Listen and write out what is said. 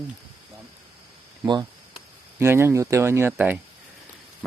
บ่เหงื่อยังอยู่แต่ว่าเหงื่อไต